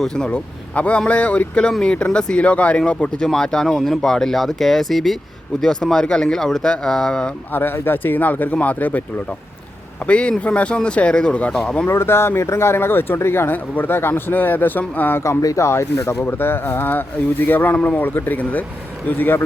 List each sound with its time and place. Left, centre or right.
0.3 s speech: left
3.2 s speech: centre
7.5 s speech: left
10.1 s speech: left
11.9 s speech: left
13.5 s speech: left
15.2 s speech: left
16.2 s speech: left